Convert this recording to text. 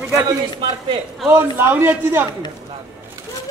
ओ लावणी अच्छी थी आपकी।